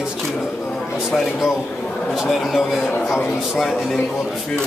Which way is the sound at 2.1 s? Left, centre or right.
Centre.